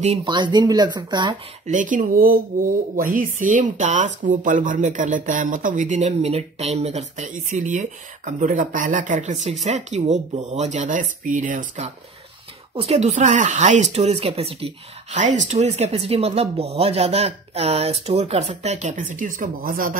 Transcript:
दिन, 5 दिन भी लग सकता है, लेकिन वो वही सेम टास्क वो पल भर में कर लेता है, मतलब with in a minute time में कर सकता है। इसीलिए कंप्यूटर का पहला कैरेक्टरिस्टिक्स है कि वो बहुत ज़्यादा स्पीड है उसका। उसके दूसरा है high storage capacity. High storage capacity मतलब बहुत ज़्यादा स्टोर कर सकता है, कैपेसिटी उसका बहुत ज़्यादा।